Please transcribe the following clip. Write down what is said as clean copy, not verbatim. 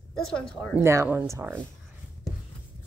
This one's hard. That one's hard.